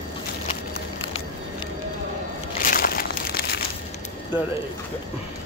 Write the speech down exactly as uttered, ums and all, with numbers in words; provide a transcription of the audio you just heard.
There you go.